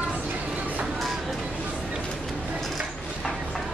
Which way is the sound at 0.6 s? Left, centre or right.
Right.